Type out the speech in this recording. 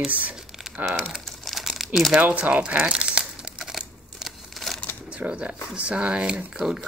These Yveltal packs. Throw that to the side. Code